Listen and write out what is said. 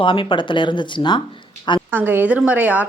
சுவாமி படத்தில் இருந்துச்சுன்னா அங்கே எதிர்மறை.